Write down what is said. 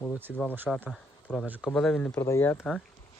Будуть ці два лошата в продажі. Кобили він не продає, та?